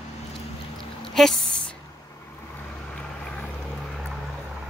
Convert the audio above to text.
Hiss.